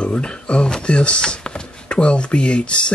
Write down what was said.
Of this 12BH6.